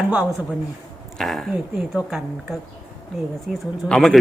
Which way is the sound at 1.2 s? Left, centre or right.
Centre.